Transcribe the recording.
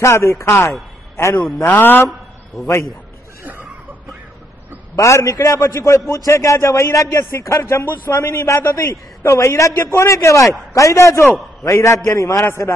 દેખાય એનું નામ વૈરાગ્ય. બહાર નીકળ્યા પછી કોઈ પૂછે કે આજે વૈરાગ્ય શિખર જંબુ સ્વામીની વાત હતી, તો વૈરાગ્ય કોને કહેવાય? કહી દેજો, વૈરાગ્યની મારા.